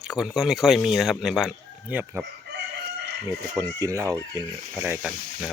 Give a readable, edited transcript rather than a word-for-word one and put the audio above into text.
คนก็ไม่ค่อยมีนะครับในบ้านเงียบครับ มีแต่คนกินเหล้ากินอะไรกันนะครับ